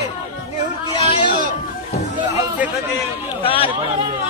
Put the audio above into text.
निहुर के आयो। देखो।